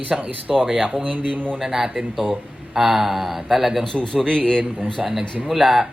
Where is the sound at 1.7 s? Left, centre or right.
Centre.